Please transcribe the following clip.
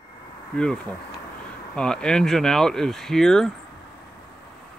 Beautiful. Engine out is here.